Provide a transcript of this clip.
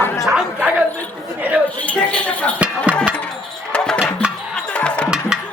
சாமி கேட்காத மாதிரி குஞ்சு நிறைய வச்சு.